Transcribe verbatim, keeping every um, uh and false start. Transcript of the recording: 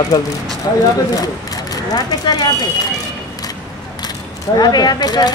यहाँ पे देखिए, यहाँ पे सर, यहाँ पे, यहाँ पे, यहाँ पे सर।